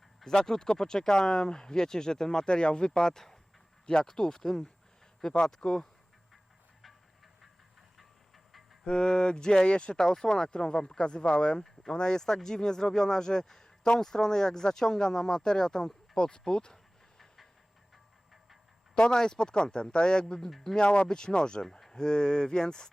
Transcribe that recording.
Za krótko poczekałem, wiecie, że ten materiał wypadł, jak tu w tym wypadku. Gdzie jeszcze ta osłona, którą Wam pokazywałem, ona jest tak dziwnie zrobiona, że tą stronę jak zaciąga na materiał tam pod spód, to ona jest pod kątem, tak jakby miała być nożem. Więc